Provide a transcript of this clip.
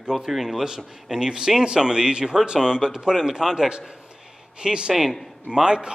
Go through and you listen. And you've seen some of these, you've heard some of them, but to put it in the context, he's saying, my